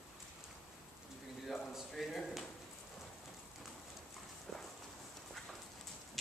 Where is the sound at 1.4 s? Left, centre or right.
Centre.